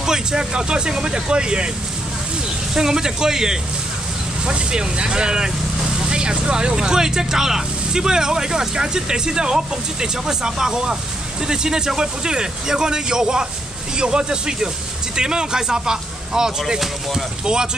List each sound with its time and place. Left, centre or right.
0.0 s speech: right
2.7 s speech: centre
4.5 s speech: right